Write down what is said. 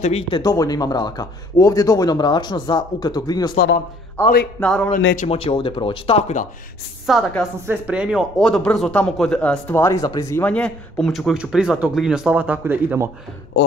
Vidite, dovoljno ima mraka. Ovdje je dovoljno mračno za ukletog Lignjoslava, ali naravno neće moći ovdje proći. Tako da, sada kada sam sve spremio, odo brzo tamo kod stvari za prizivanje, pomoću kojih ću prizvat tog Lignjoslava, tako da idemo.